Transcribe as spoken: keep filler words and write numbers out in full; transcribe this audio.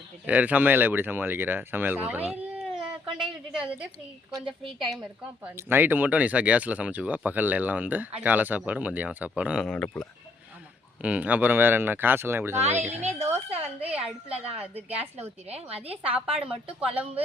சரி, சமையலை எப்படி சமாளிக்கிற? சமையல் பண்ணுறது? சமையல் கொண்டே விட்டுட்டு வந்துட்டு ஃப்ரீ, கொஞ்சம் ஃப்ரீ டைம் இருக்கும். அப்போ வந்து நைட்டு மட்டும் நிசா கேஸில் சமைச்சுக்குவா. பகலில் எல்லாம் வந்து காலை சாப்பாடு, மத்தியானம் சாப்பாடும் அடுப்பில். ஆமா. ம், அப்புறம் வேறு என்ன? காசெல்லாம் எப்படி சமாளிக்கிற? காலையிலுமே தோசை வந்து அடுப்புல தான், அது கேஸ்ல ஊத்திடுவேன். மதிய சாப்பாடு மட்டும் குழம்பு.